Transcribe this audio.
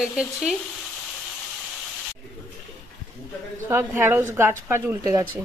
রেখেছি, সব ঢেঁড়স গাছ ফাছ উল্টে গেছে।